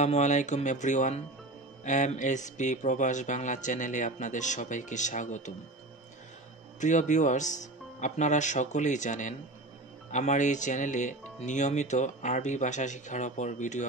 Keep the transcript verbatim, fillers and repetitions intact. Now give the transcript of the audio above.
আসসালামু আলাইকুম everyone, M S P প্রবাস বাংলা চ্যানেলে আপনাদের সবাইকে স্বাগতম। প্রিয় ভিউয়ার্স, আপনারা সকলেই জানেন আমার এই চ্যানেলে নিয়মিত আরবি ভাষা শেখার ওপর ভিডিও।